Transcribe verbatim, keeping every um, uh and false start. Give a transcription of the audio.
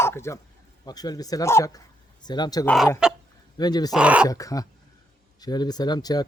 Bakacağım. Bak şöyle bir selam çak. Selam çak önce. Önce bir selam çak. Ha. Şöyle bir selam çak.